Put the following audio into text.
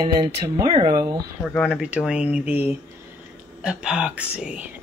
And then tomorrow we're going to be doing the epoxy.